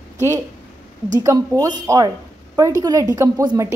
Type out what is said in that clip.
कि डिकम्पोज और particular decompose.